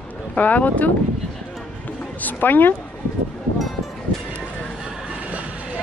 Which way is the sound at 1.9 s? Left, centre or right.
Left.